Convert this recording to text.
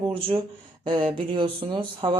Burcu biliyorsunuz hava.